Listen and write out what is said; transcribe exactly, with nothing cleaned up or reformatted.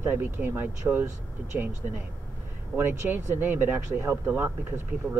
I became, I chose to change the name. And when I changed the name, it actually helped a lot because people